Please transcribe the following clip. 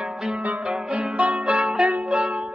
(no speech)